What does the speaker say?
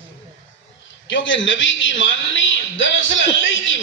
क्योंकि नबी की माननी दरअसल अल्लाह की।